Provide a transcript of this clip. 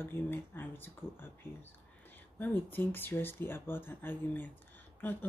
Argument and rhetorical abuse. When we think seriously about an argument, not